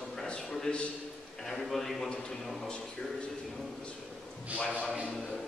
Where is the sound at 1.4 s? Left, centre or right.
Centre.